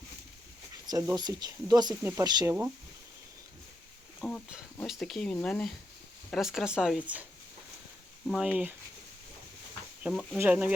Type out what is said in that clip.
Це досить, досить не паршиво. От, ось такий він в мене розкрасавець. Має вже,